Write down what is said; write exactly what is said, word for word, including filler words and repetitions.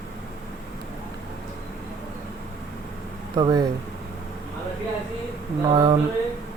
তবে নয়ন।